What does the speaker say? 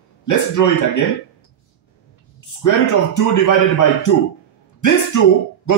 Let's draw it again. Square root of 2 divided by 2. This 2 goes